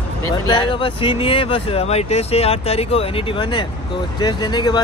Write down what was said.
वैसे भी बस सीन ये है, बस हमारी टेस्ट है 8 तारीख को, NET 1 है, तो टेस्ट देने के बाद।